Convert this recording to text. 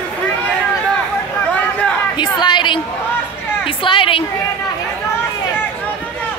Right now. He's sliding. He's sliding.